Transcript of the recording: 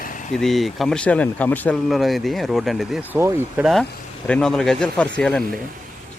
ఇది కమర్షియల్ అండి, కమర్షియల్ ఇది రోడ్ అండి ఇది. సో ఇక్కడ 200 గజాలు ఫర్ సేల్ అండి.